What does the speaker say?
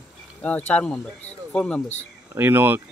4 members, 4 members. Innova.